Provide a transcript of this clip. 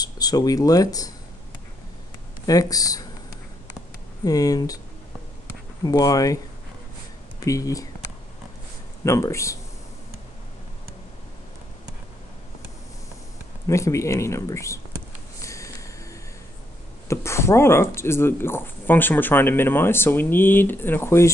So we let x and y be numbers. And they can be any numbers. The product is the function we're trying to minimize, so we need an equation.